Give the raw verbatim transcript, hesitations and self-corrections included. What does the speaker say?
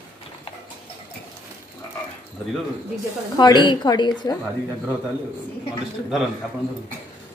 ଧରିବ। ଖଡ଼ି ଖଡ଼ି ଅଛି ବା। ଭାରି ଆଗ୍ରହ ତାହେଲେ। ଧରନ୍ତୁ, ଆପଣ ଧରନ୍ତୁ।